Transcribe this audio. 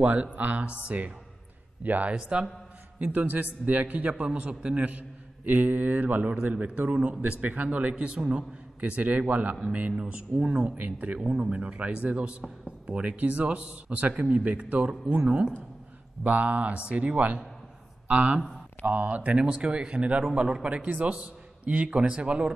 Igual a 0. Ya está. Entonces, de aquí ya podemos obtener el valor del vector 1 despejando la x1, que sería igual a menos 1 entre 1 menos raíz de 2 por x2. O sea que mi vector 1 va a ser igual a tenemos que generar un valor para x2 y con ese valor.